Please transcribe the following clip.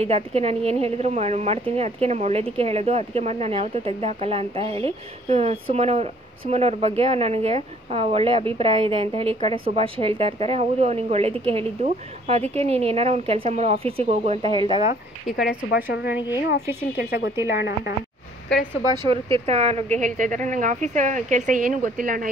ಇದು ಅದಕ್ಕೆ ನಾನು ಏನು ಹೇಳಿದ್ರು ಮಾಡ್ತೀನಿ, ಅದಕ್ಕೆ ನಮ್ಮ ಒಳ್ಳೇದಕ್ಕೆ ಹೇಳೋದು, ಅದಕ್ಕೆ ಮತ್ತು ನಾನು ಯಾವತ್ತೂ ತೆಗ್ದು ಹಾಕಲ್ಲ ಅಂತ ಹೇಳಿ ಸುಮನ್ ಅವ್ರ ಬಗ್ಗೆ ನನಗೆ ಒಳ್ಳೆಯ ಅಭಿಪ್ರಾಯ ಇದೆ ಅಂತ ಹೇಳಿ ಈ ಕಡೆ ಸುಭಾಷ್ ಹೇಳ್ತಾ ಇರ್ತಾರೆ. ಹೌದು, ನಿಂಗೆ ಒಳ್ಳೇದಕ್ಕೆ ಹೇಳಿದ್ದು, ಅದಕ್ಕೆ ನೀನು ಏನಾರ ಒಂದು ಕೆಲಸ ಮಾಡು, ಆಫೀಸಿಗೆ ಹೋಗು ಅಂತ ಹೇಳಿದಾಗ ಈ ಕಡೆ ಸುಭಾಷ್ ಅವರು ನನಗೇನು ಆಫೀಸಿನ ಕೆಲಸ ಗೊತ್ತಿಲ್ಲ ಅಣ್ಣ. ಈ ಕಡೆ ಸುಭಾಷ್ ಅವರು ತೀರ್ಥ ಅವ್ರಿಗೆ ಹೇಳ್ತಾ ಇದ್ದಾರೆ, ನಂಗೆ ಆಫೀಸ್ ಕೆಲಸ ಏನೂ ಗೊತ್ತಿಲ್ಲ ಅಣ್ಣ.